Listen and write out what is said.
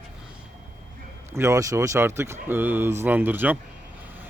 Yavaş yavaş artık hızlandıracağım.